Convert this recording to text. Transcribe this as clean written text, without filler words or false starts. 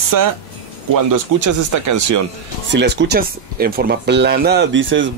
Cuando escuchas esta canción? Si la escuchas en forma plana, dices,